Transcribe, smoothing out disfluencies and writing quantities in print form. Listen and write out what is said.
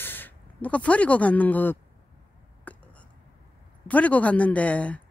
누가 버리고 갔는데.